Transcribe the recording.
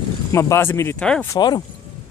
Uma base militar, o fórum.